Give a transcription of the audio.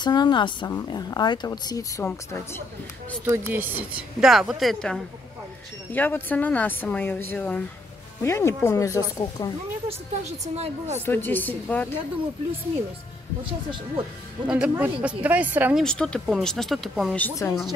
С ананасом. А это вот с яйцом, кстати. 110. Да, вот это. Я вот с ананасом ее взяла. Я не помню, за сколько. Ну, мне кажется, та же цена и была. 110 бат. Я думаю, плюс-минус. Вот сейчас я вот Надо будет. Давай сравним, что ты помнишь. На что ты помнишь вот цену?